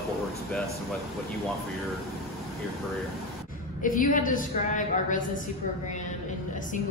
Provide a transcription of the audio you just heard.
What works best and what you want for your career. If you had to describe our residency program in a single